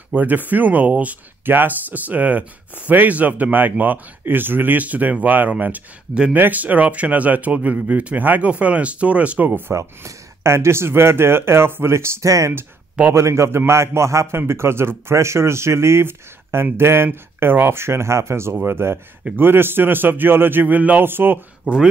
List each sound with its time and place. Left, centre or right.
0.1 s speech: right
1.4 s speech: right
9.7 s a man's voice: right
21.7 s speech: right